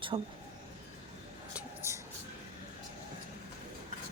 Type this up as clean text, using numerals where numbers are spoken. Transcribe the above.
হবে। ঠিক আছে।